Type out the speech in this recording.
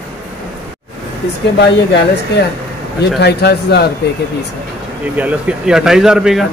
इसके बाद ये गैलस के है, ये 28,000 रुपये के पीस है। ये गैलस के, ये 28,000 रुपये का?